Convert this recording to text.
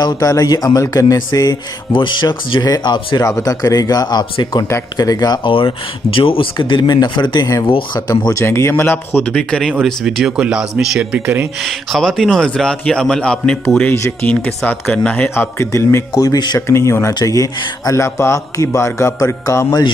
ताला ये अमल करने से वो शख्स जो है आपसे राबता करेगा, आपसे कांटेक्ट करेगा और जो उसके दिल में नफ़रतें हैं वो ख़त्म हो जाएंगी। ये अमल आप ख़ुद भी करें और इस वीडियो को लाजमी शेयर भी करें। ख़वातीन व हज़रात, ये अमल आपने पूरे यकीन के साथ करना है, आपके दिल में कोई भी शक नहीं होना चाहिए। अल्लाह पाक की बारगाह पर कामल।